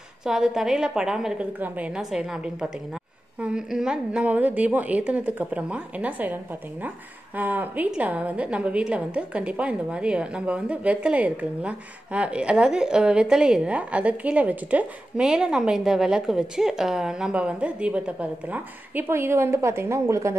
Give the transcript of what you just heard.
So அது தரையில் படாமல் இருக்கிறதுக்கு நம்ம என்ன செய்யலாம் அப்படின்னு பார்த்தீங்கன்னா, இந்த மாதிரி நம்ம வந்து தீபம் ஏற்றுனதுக்கு அப்புறமா என்ன செய்யலாம்னு பார்த்தீங்கன்னா, வீட்டில் வந்து நம்ம வீட்டில் வந்து கண்டிப்பாக இந்த மாதிரி நம்ம வந்து வெத்தலை இருக்குங்களா, அதாவது வெத்தலை இல்லை, அதை கீழே வச்சுட்டு மேலே நம்ம இந்த விளக்கு வச்சு நம்ம வந்து தீபத்தை பருத்தலாம். இப்போ இது வந்து பார்த்திங்கன்னா உங்களுக்கு அந்த